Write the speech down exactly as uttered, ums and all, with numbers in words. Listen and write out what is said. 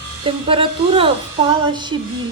Температура впала ще більше.